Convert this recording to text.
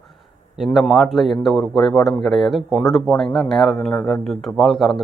இந்த மாட்டில் எந்த ஒரு குறைபாடும் கிடையாது. கொண்டுட்டு போனீங்கன்னா நேரம் 2 லிட்டர் பால் கறந்து.